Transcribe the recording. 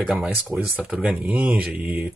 Pegar mais coisas, Tartaruga Ninja e.